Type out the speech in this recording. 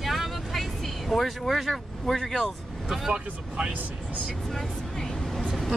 Yeah, I'm a Pisces. Where's your gills? The fuck is a Pisces? It's my sign.